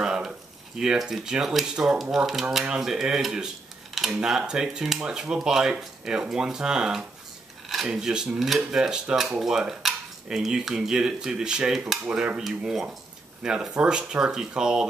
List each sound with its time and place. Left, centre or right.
0.0 s speech: centre
12.4 s speech: centre